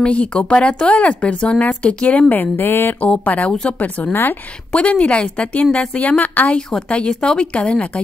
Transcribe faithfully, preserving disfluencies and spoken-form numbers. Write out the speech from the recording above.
México. Para todas las personas que quieren vender o para uso personal, pueden ir a esta tienda. Se llama A I J y está ubicada en la calle